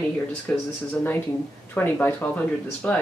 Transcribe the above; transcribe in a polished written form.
Here just because this is a 1920 by 1200 display.